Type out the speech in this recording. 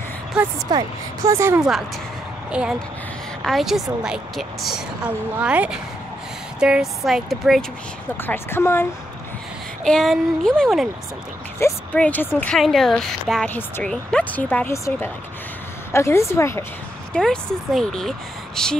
Plus it's fun. Plus I haven't vlogged. And I just like it a lot. There's like the bridge the cars come on. And you might want to know something. This bridge has some kind of bad history. Not too bad history, but like, okay, this is what I heard. There's this lady. She